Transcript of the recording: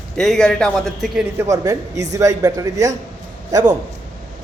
এই গাড়িটা আমাদের থেকে নিতে পারবেন easy bike battery দিয়া এবং।